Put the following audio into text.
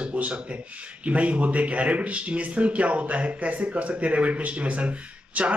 पूछ सकते हैं कि भाई होते क्या है, रेविट एस्टिमेशन क्या होता है, कैसे कर सकते हैं रेविट में एस्टिमेशन। चार।